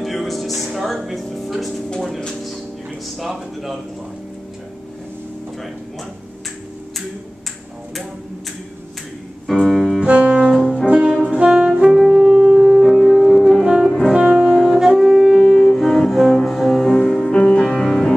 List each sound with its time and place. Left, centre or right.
0.0 s music: centre
3.2 s speech: centre
9.5 s piano: centre
9.9 s saxophone: right
10.9 s brass instrument: right
11.2 s saxophone: right
11.9 s music: centre
13.7 s brass instrument: centre
14.6 s saxophone: centre
15.3 s music: centre